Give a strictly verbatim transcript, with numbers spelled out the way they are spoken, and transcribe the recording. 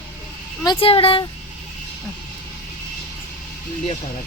ഉമ്മച്ചി എവിടെ?